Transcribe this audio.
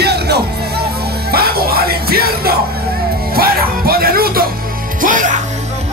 Infierno. Vamos al infierno. Fuera, poderuto. Fuera.